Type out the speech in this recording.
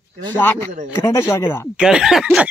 Current shock ಇದೆ.